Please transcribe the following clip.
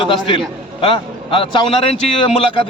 असतील, हा, चावणाऱ्यांची मुलाखत.